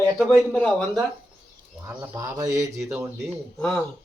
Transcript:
ఎట్ట పోయింది మరి ఆ 100? వాళ్ళ బాబాయ్ ఏ జీతం ఉండి.